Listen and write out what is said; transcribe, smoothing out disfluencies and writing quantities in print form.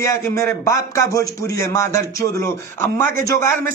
कि मेरे बाप का भोजपुरी है। मादर चोद लोग अम्मा के जोगार में।